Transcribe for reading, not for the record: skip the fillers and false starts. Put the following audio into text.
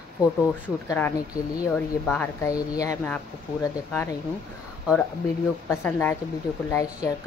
Photo shoot कराने के लिए। और ये बाहर का एरिया है, मैं आपको पूरा दिखा रही हूँ। और वीडियो पसंद आए तो वीडियो को लाइक शेयर।